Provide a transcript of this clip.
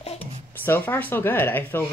So far, so good. I feel